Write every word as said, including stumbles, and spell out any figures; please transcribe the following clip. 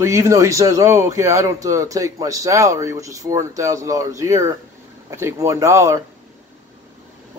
Even though he says, oh, okay, I don't uh, take my salary, which is four hundred thousand dollars a year, I take one dollar.